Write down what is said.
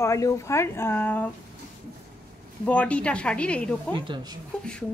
All over বডিটা শাড়ির এইরকম, খুব সুন্দর।